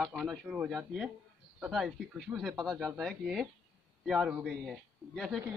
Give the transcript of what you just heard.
आना शुरू हो जाती है तथा इसकी खुशबू से पता चलता है कि ये तैयार हो गई है। जैसे कि।